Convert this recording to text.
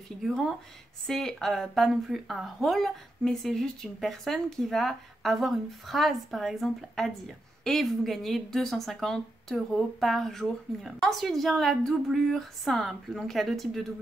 Figurant, c'est pas non plus un rôle, mais c'est juste une personne qui va avoir une phrase par exemple à dire. Et vous gagnez 250 € par jour minimum. Ensuite vient la doublure simple. Donc il y a deux types de doublures.